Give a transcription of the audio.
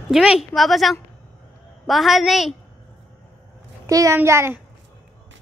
Jimmy वापस आओ, बाहर नहीं। ठीक है हम जा रहे हैं।